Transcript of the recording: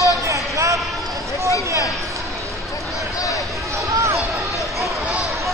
Again, Jeff. Let's go again.